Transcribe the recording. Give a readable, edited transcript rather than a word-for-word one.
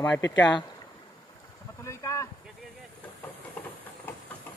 Maipit ka. Patuloy ka. Sige.